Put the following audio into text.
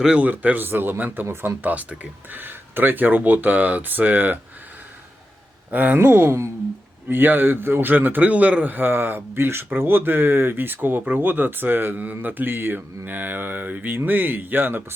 Трилер теж з елементами фантастики. Третя робота — це ну, я вже не трилер, а більше пригоди, військова пригода. Це на тлі війни. Я написав.